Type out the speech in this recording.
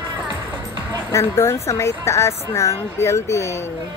Nandun sa may taas ng building.